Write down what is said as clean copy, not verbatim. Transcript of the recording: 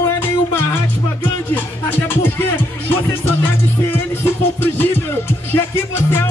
É nenhuma Mahatma Gandhi, até porque você só deve ser ele se for frugívoro. E aqui você é.